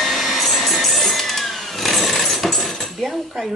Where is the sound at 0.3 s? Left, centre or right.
Centre.